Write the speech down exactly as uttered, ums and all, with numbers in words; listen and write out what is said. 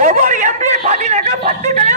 ஒவ்வொரு எம்பியை பாத்தீங்கன்னாக்கா பத்து கல்யாணம்.